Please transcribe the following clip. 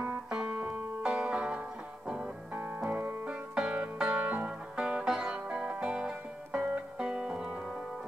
(no speech)